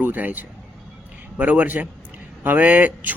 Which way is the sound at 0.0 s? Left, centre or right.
Right.